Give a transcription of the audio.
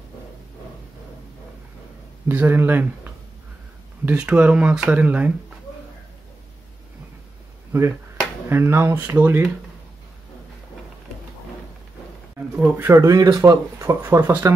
These are in line. These two arrow marks are in line. Okay, and now slowly, and if you are doing it for first time.